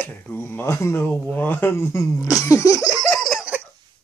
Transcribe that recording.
Teumanawanui.